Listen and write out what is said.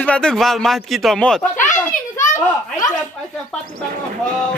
Pra tu que vale mais do que tua moto. Ó, aí serve pra tu dar uma volta.